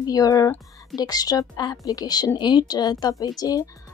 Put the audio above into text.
Your desktop application it. तपाईँ चाहिँ।